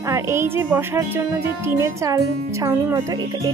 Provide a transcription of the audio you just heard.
আর এই যে বসার জন্য যে টিনের চাল ছাউনি মতো,